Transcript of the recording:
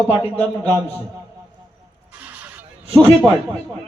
પાટીદારનું ગામ છે, સુખી પાર્ટી.